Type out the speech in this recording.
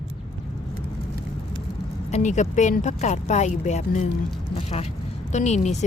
อันนี้ก็เป็นผักกาดป่าอีกแบบหนึ่งนะคะ ตัวนี้นี่สิ